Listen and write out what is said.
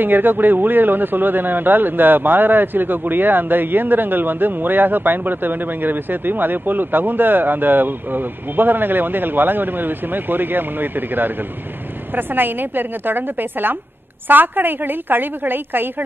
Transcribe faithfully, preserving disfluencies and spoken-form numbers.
இங்க இருக்கக்கூடிய ஊழியர்கள் வந்து சொல்வது என்னவென்றால், இந்த மாநகராட்சியில் இருக்கக்கூடிய அந்த இயந்திரங்கள் வந்து முறையாக பயன்படுத்த வேண்டும் என்கிற விஷயத்தையும், அதே போல் தகுந்த அந்த உபகரணங்களை வந்து எங்களுக்கு வழங்க வேண்டும் என்கிற விஷயமே கோரிக்கையாக முன்வைத்திருக்கிறார்கள். பிரசன்னா, இணைப்பில் இருங்க, தொடர்ந்து பேசலாம். சாக்கடைகளில் கழிவுகளை கைகள்